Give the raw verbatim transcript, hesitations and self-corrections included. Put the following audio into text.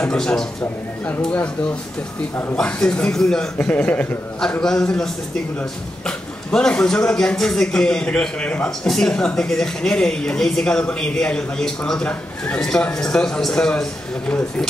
Cosas. Arrugas dos testículos. Arrugas. Testículos. Arrugados en los testículos. Bueno, pues yo creo que antes de que... De que degenere más. Sí, de que degenere y hayáis llegado con una idea y os vayáis con otra. Esto, esto, esto es lo quiero decir.